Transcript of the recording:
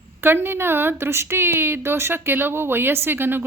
ಕಣ್ಣಿನ ದೃಷ್ಟಿ ದೋಷ ಕೆಲವು ವಯಸ್ಸಿಗನುಗುಣ.